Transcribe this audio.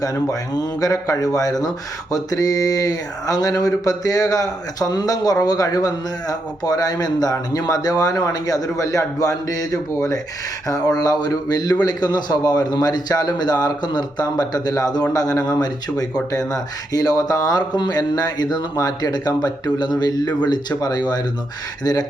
ഭയങ്കര കഴിവായിരുന്നു. ഒത്തിരി അങ്ങനെ ഒരു പ്രത്യേക സ്വന്തം കുറവ് കഴിവെന്ന് പോരായ്മ എന്താണ്, ഇനി മദ്യപാനമാണെങ്കിൽ അതൊരു വലിയ അഡ്വാൻറ്റേജ് പോലെ ഉള്ള ഒരു വെല്ലുവിളിക്കുന്ന സ്വഭാവമായിരുന്നു. മരിച്ചാലും ഇത് ആർക്കും നിർത്താൻ പറ്റത്തില്ല, അതുകൊണ്ട് അങ്ങനെ അങ്ങ് മരിച്ചു പോയിക്കോട്ടെ എന്ന്, ഈ ലോകത്ത് ആർക്കും എന്നെ ഇത് മാറ്റിയെടുക്കാൻ പറ്റൂലെന്ന് വെല്ലുവിളിച്ച് പറയുമായിരുന്നു. ഇത്.